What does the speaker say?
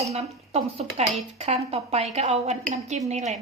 ต้มซุปไก่ครั้งต่อไปก็เอาน้ำจิ้มนี่แหละ